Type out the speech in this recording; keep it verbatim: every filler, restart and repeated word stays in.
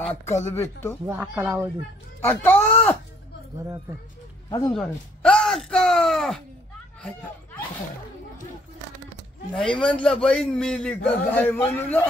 अक्काला भेटतो. अक्काला आवाज दे. अक्का. जोरात, अजून जोरात. अक्का. नाही म्हटलं बहीण मिली का काय म्हणून.